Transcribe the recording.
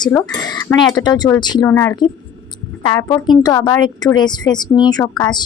মানে এতটাও ঝোল ছিল না আর কি। তারপর কিন্তু আবার একটু রেস্ট ফেস্ট নিয়ে সব কাজ।